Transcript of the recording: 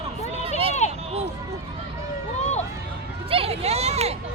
오! 오! 그치? 예!